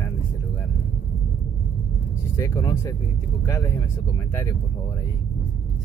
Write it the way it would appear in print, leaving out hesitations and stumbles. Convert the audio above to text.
Grande este lugar. Si usted conoce Intibucá, déjeme su comentario, por favor, ahí.